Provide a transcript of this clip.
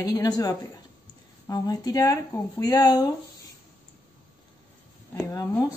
Harina no se va a pegar. Vamos a estirar con cuidado. Ahí vamos.